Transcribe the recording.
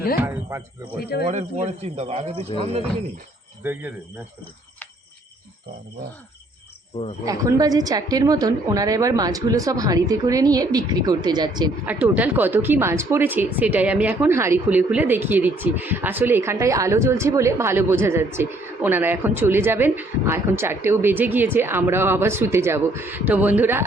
5 kilo. পরের পরের চিন্তা হবে, আগে তুই সামনে দিবি নি। দেখিয়ে দে ম্যাচটা দে। এখন বাজে 4টের মতন। ওনারা এবার মাছগুলো সব হাঁড়িতে করে নিয়ে বিক্রি করতে যাচ্ছেন। আর টোটাল কত কি মাছ পড়েছে সেটাই আমি এখন হাঁড়ি খুলে খুলে দেখিয়ে দিচ্ছি। আসলে এখানটায় আলো জ্বলছে বলে ভালো বোঝা যাচ্ছে। ওনারা এখন চলে যাবেন, আর এখন 4টেও বেজে গিয়েছে, আমরাও আবার শুতে যাব। তো বন্ধুরা।